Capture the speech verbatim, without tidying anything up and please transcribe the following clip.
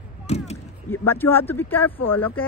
You- But you have to be careful, okay?